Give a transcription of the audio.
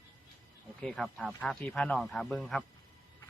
โอเคครับถ้าพาพี่พาน้องถาเบิ้งครับ